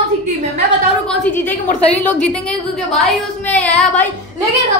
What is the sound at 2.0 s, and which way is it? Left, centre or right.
A man's voice, centre.